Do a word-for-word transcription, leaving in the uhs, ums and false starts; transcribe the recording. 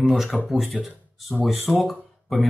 Немножко пустит свой сок.